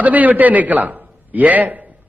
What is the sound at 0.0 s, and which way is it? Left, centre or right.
A man's voice, right.